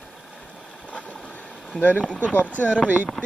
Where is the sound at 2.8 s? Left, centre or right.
Right.